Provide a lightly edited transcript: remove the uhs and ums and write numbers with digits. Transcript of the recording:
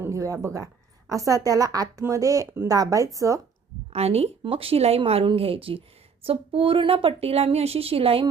घेऊया. बघा, असा त्याला आतमध्ये दाबायचं आणि मग शिलाई मारून घ्यायची. सो पूर्ण पट्टीला मी अशी शिलाई.